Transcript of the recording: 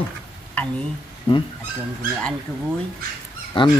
Ăn đi. Ừ? Ăn cơm của mẹ ăn cho vui. Ăn.